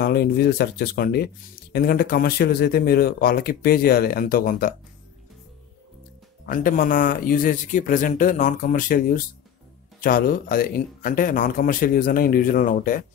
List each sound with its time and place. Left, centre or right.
0.0 s speech: left
6.4 s speech: left